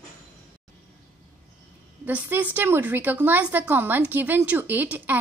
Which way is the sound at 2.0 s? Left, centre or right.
Right.